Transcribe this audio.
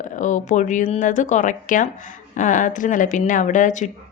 പൊഴിയുന്നത് കുറയ്ക്കാം, അത്രയും നല്ലത്. പിന്നെ അവിടെ.